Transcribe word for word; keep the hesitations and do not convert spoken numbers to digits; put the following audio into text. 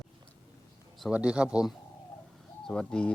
สวัสดีครับผม สวัสดี